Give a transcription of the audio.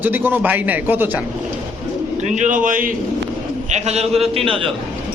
যদি কোনো ভাই নেয় কত চান? তিন জোড়া ভাই 1000 করে 3000।